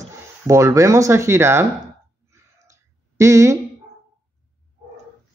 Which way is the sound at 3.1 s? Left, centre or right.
Centre.